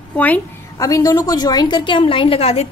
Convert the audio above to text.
Point. अब इन दोनों को ज्वाइन करके हम लाइन लगा देते।